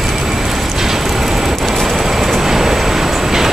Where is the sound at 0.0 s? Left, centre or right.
Centre.